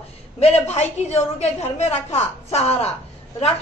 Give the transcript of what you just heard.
मेरे भाई की जरूर के घर में रखा सहारा।